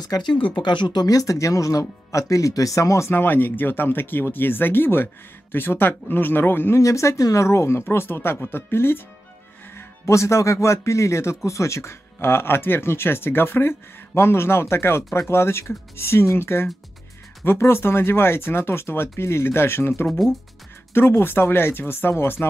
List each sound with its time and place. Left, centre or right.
0.0 s speech: left
6.8 s speech: left
9.8 s speech: left